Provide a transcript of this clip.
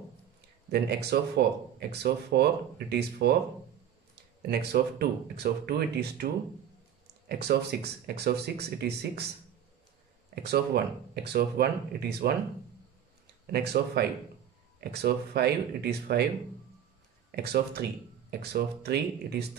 Then x of 4, x of 4 it is 4. Then x of 2, x of 2 it is 2. X of 6, x of 6 it is 6. X of 1, x of 1 it is 1. And x of 5, x of 5 it is 5. X of 3, x of 3 it is